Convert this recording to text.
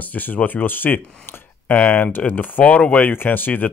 This is what you will see. And in the far away, you can see the